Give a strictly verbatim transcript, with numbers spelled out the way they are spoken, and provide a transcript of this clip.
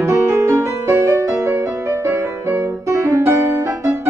(no speech)